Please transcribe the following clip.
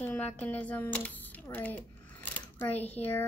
Mechanisms right here.